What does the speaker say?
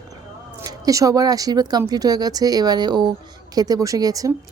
যে সবার আশীর্বাদ কমপ্লিট হয়ে গেছে, এবারে ও খেতে বসে গেছে।